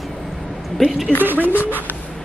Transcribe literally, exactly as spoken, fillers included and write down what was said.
Bitch, is it raining?